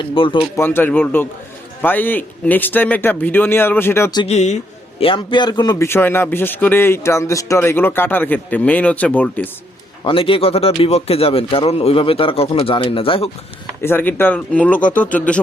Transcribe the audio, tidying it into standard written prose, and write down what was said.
Volt হোক, 50 volt হোক। ভাই নেক্সট টাইম একটা ভিডিও নিয়ে আসবো, সেটা হচ্ছে কি অ্যাম্পিয়ার কোনো বিষয় না, বিশেষ করে এই ট্রানজিস্টর এগুলো কাটার ক্ষেত্রে মেইন হচ্ছে ভোল্টেজ। অনেকে এই কথাটা বিপক্ষে যাবেন, কারণ ওইভাবে তারা কখনো জানেন না। যাই হোক, এই সার্কিটটার মূল্য কত? 1400।